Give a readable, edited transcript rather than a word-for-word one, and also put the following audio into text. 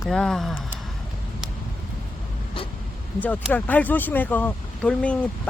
야, 이제 어떻게 발 조심해, 그 돌멩이.